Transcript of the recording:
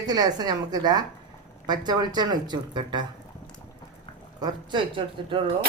ലേശം നമുക്കിതാ പച്ച വെളിച്ചെണ്ണ ഒഴിച്ച് കൊടുക്കട്ടോ. കുറച്ച് ഒഴിച്ച് കൊടുത്തിട്ടുള്ളൂ.